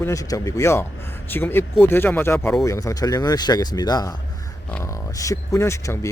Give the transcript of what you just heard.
19년식 장비고요. 지금 입고되자마자 바로 영상 촬영을 시작했습니다. 19년식 장비.